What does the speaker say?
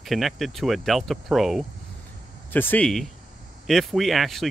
connected to a DeltaPro to see if we actually